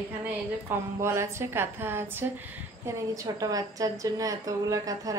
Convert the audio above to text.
এখানে এই যে কম্বল আছে, কাঁথা আছে, এখানে কি ছোট বাচ্চার জন্য এতগুলো কাঁথা।